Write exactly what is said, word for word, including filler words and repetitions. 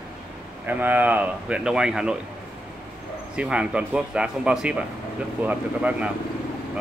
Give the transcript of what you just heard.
Em ở huyện Đông Anh, Hà Nội. Ship hàng toàn quốc, giá không bao ship ạ. À. Rất phù hợp cho các bác nào.